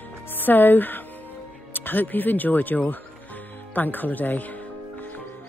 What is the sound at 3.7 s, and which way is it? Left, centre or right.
Music, left.